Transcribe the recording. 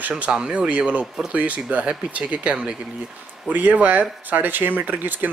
सामने और ये वाला ऊपर, तो ये सीधा है पीछे के कैमरे के लिए। और ये वायर 6.5 मीटर की इसके।